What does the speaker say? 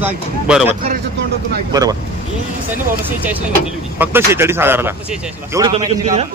बरोबर. शेतकऱ्याच्या तोंडातून ऐका. ही सनी भाऊ 46ला घेऊन दिली होती. फक्त 46,000ला? फक्त 46ला. एवढी कमी किमती?